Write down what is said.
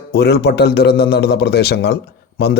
ഉരുൾപൊട്ടൽ ദുരന്തം നടന്ന പ്രദേശങ്ങൾ മന്ത്രി.